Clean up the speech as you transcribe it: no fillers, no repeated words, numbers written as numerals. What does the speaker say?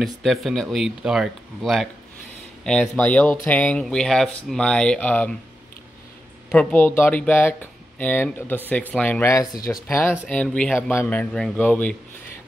It's definitely dark black. As my yellow tang, we have my purple dottyback and the 6-line wrasse is just passed, and we have my mandarin goby.